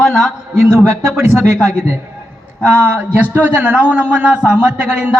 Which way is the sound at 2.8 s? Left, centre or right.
Right.